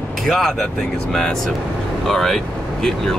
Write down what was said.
God, that thing is massive. All right, get in your